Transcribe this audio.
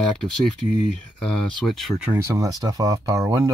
Active safety switch for turning some of that stuff off, power window.